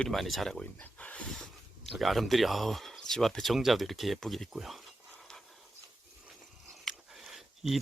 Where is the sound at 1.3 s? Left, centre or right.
Centre.